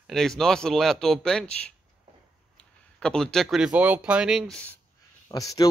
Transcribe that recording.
And his nice little outdoor bench. A couple of decorative oil paintings. I still